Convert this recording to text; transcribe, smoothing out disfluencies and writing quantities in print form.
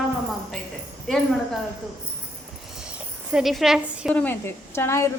Problem ಆಗ್ತೈತೆ, ಏನು ಮಾಡೋಕ್ಕಾಗತ್ತು? ಸರಿ ಫ್ರೆಂಡ್ಸ್. ಐತೆ, ಚೆನ್ನಾಗಿರುತ್ತೆ.